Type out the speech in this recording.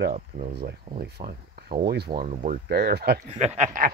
Up, and I was like, holy fuck, I always wanted to work there.